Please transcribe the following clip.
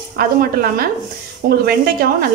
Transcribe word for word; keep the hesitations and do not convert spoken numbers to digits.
அது மட்டும் இல்லாமல் உங்களுக்கு வெண்டைக்காவும் நல்லா.